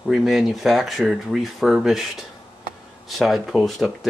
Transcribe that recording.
Remanufactured, refurbished side post up